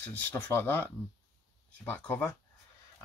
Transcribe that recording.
And stuff like that. And it's the back cover.